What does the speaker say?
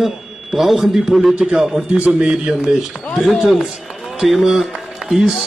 Brauchen die Politiker und diese Medien nicht. Drittens, Thema.